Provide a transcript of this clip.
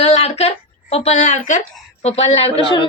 लाड कर, पप्पाला लाड कर, पप्पाला लाड कर सोनू.